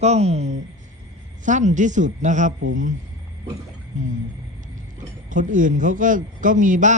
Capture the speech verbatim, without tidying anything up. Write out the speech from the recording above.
กล้อง สั้นที่สุดนะครับผม อืม คนอื่นเขาก็ก็มีบ้าง